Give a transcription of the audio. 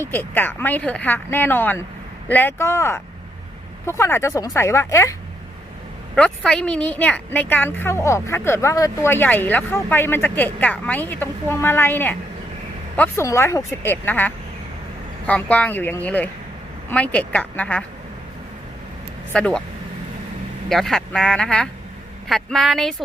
เกะกะไม่เถอะทะแน่นอน และก็ ทุกคนอาจจะสงสัยว่า เอ๊ะ รถไซส์มินิเนี่ยในการเข้าออกถ้าเกิดว่าตัวใหญ่แล้วเข้าไปมันจะเกะกะไหมตรงพวงมาลัยเนี่ย ป๊อปสูง161นะคะ ความกว้างอยู่อย่างนี้เลย ไม่เกะกะนะคะ สะดวก เดี๋ยวถัดมานะคะ ถัดมาใน